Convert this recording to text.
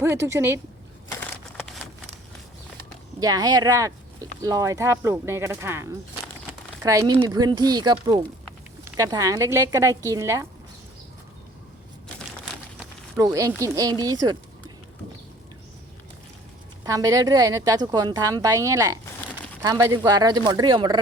พืชทุกชนิด อย่าให้รากลอยถ้าปลูกในกระถาง ใครไม่มีพื้นที่ก็ปลูกกระถางเล็ก ๆ ก็ได้กินแล้ว ปลูกเองกินเองดีที่สุดทำไปเรื่อยๆนะจ๊ะทุกคนทำไปเงี้ยแหละทำไปจนกว่าเราจะหมดเรี่ยวหมด